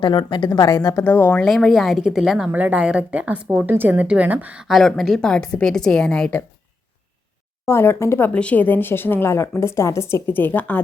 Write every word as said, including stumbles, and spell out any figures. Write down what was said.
Allotment എന്ന് പറയുന്നത്. അപ്പോൾ അത് ഓൺലൈൻ വഴി ആയിരിക്കത്തില്ല, നമ്മൾ ഡയറക്റ്റ് ആ സ്പോട്ടിൽ ചെന്നിട്ട് വേണം അലോട്ട്മെൻറ്റിൽ പാർട്ടിസിപ്പേറ്റ് ചെയ്യാനായിട്ട്. അപ്പോൾ അലോട്ട്മെൻറ്റ് പബ്ലിഷ് ചെയ്തതിന് ശേഷം നിങ്ങൾ allotment status check ചെയ്യുക.